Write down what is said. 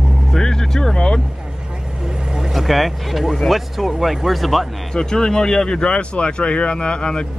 So here's your tour mode. Okay. What's tour? Like, where's the button at? So touring mode, you have your drive select right here on the